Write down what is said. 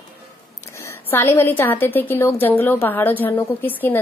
सालिम अली चाहते थे कि लोग जंगलों, पहाड़ों, झरनों को किसकी